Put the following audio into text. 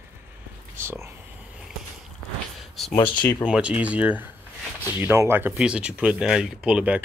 So it's much cheaper, much easier. If you don't like a piece that you put down, you can pull it back